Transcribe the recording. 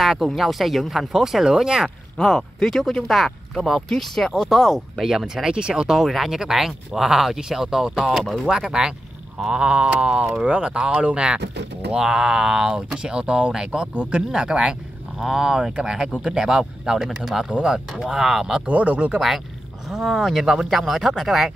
Ta cùng nhau xây dựng thành phố xe lửa nha. Oh, phía trước của chúng ta có một chiếc xe ô tô. Bây giờ mình sẽ lấy chiếc xe ô tô này ra nha các bạn. Wow, chiếc xe ô tô to bự quá các bạn. Oh, rất là to luôn nè. Wow, chiếc xe ô tô này có cửa kính nè các bạn. Oh, các bạn thấy cửa kính đẹp không? Đâu để mình thử mở cửa coi. Wow, mở cửa được luôn các bạn. Oh, nhìn vào bên trong nội thất nè các bạn.